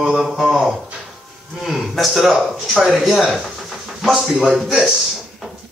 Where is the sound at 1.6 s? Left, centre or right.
Centre.